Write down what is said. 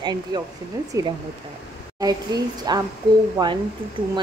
Antioxidant serum होता है। At least आपको 1 to 2